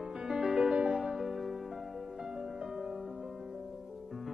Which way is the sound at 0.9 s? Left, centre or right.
Centre.